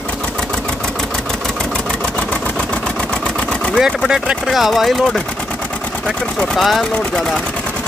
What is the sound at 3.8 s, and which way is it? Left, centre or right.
Speech, centre.